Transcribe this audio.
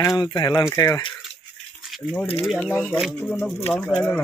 ಮತ್ತೆ ಎಲ್ಲ ಕೈ. ನೋಡ್ರಿ, ಎಲ್ಲ.